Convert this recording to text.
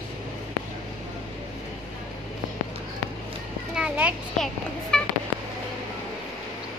Now let's get inside.